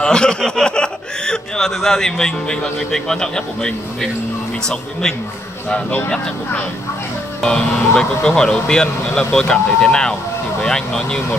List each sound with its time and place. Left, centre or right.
0.0 s snicker: centre
0.6 s speech: centre
5.7 s speech: centre